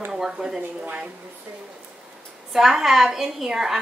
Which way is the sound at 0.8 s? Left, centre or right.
Right.